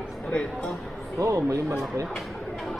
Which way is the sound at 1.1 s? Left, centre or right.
Right.